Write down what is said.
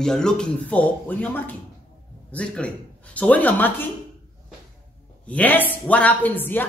You are looking for when you're marking. Is it clear? So when you're marking, yes, what happens here?